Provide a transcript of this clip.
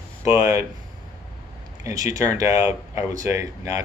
And she turned out, I would say, not